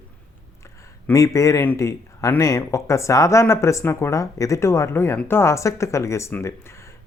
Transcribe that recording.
మీ పేరేంటి అనే ఒక్క సాధారణ ప్రశ్న కూడా ఎదుటివారిలో ఎంతో ఆసక్తి కలిగిస్తుంది.